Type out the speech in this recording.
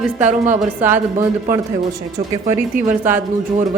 વિસ્તારોમાં વરસાદ બંધ પણ થયો છે. જોકે ફરીથી વરસાદનું જોર.